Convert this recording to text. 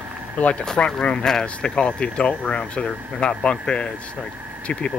But like the front room has, they call it the adult room, so they're not bunk beds, like two people.